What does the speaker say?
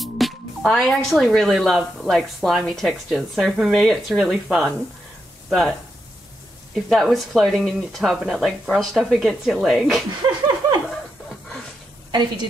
I actually really love like slimy textures, so for me it's really fun. But if that was floating in your tub and it like brushed up against your leg. And if you did